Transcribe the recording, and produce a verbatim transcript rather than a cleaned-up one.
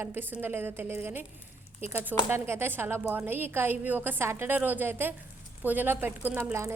కనిపిస్తుందో లేదో తెలియదు కానీ ఇక చూడడానికి అయితే చాలా బాగున్నాయి. ఇక ఇవి ఒక సాటర్డే రోజు అయితే పూజలో పెట్టుకుందాం.